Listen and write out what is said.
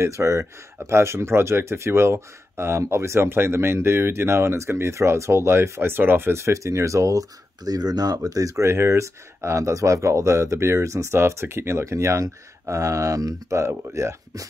It's for a passion project, if you will. Obviously, I'm playing the main dude, you know, and it's going to be throughout his whole life. I start off as 15 years old, believe it or not, with these gray hairs. That's why I've got all the beards and stuff to keep me looking young. But yeah.